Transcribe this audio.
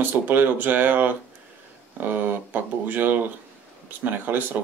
Nastoupili dobře a pak bohužel jsme nechali srovnat.